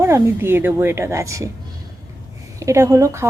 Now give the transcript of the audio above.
আমি দিয়ে দেবো এটা গাছে। এটা হলো খাওয়া।